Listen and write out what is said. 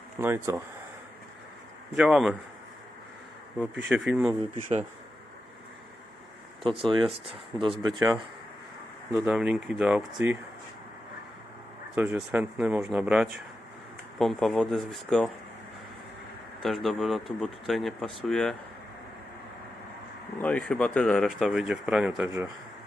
No i co? Działamy. W opisie filmu wypiszę to, co jest do zbycia. Dodam linki do aukcji. Ktoś jest chętny, można brać. Pompa wody z Wisko też do wylotu, bo tutaj nie pasuje. No i chyba tyle, reszta wyjdzie w praniu, także.